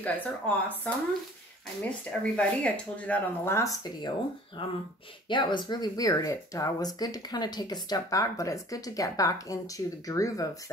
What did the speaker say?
You guys are awesome. I missed everybody. I told you that on the last video. Yeah, it was really weird. It was good to kind of take a step back, but it's good to get back into the groove of